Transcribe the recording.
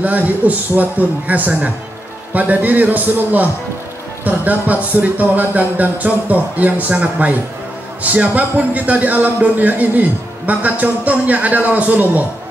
Uswatun hasanah. Pada diri Rasulullah terdapat suri tauladan dan contoh yang sangat baik. Siapapun kita di alam dunia ini, maka contohnya adalah Rasulullah.